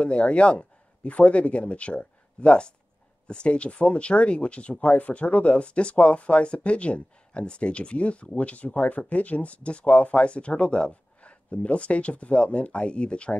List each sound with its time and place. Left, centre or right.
0.0 s a man's voice: left